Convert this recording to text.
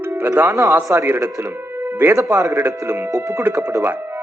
பிரதான ஆசாரியரிடத்திலும் வேதபாரகரிடத்திலும் ஒப்புக் கொடுக்கப்படுவார்.